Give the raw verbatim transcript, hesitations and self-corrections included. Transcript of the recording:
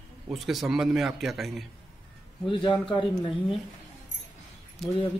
उसके संबंध में आप क्या कहेंगे? मुझे जानकारी नहीं है, मुझे अभी।